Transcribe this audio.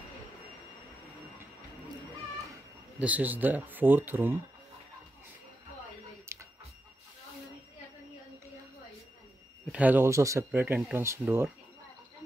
This is the fourth room. It has also separate entrance door.